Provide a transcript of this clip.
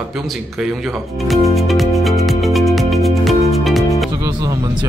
不用紧，可以用就好。这个是他们家。